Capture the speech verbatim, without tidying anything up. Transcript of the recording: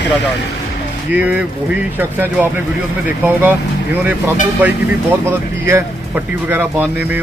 राजा। ये वही शख्स हैं जो आपने वीडियोस में देखा होगा। इन्होंने प्रभजोत भाई की भी बहुत मदद की है पट्टी वगैरह बांधने में।